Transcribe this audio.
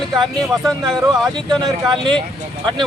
Colony, Vasant Nagar, Aditya Nagar colony, అట్నే.